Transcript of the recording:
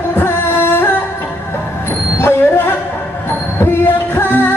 แท้ ไม่รัก เพียงแค่